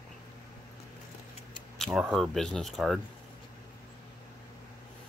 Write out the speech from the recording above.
Or her business card.